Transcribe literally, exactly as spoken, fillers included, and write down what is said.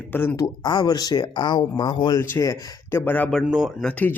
પરંતુ આ વર્ષે આ માહોલ છે તે બરાબરનો નથી.